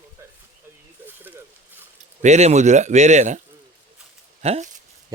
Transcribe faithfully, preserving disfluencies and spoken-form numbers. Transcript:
వేరే ముదురా వేరేనా? ఆ?